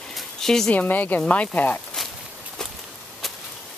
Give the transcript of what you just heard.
She's the Omega in my pack.